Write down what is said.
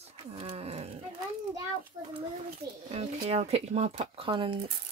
And I run out for the movie. Okay, I'll get you more popcorn and.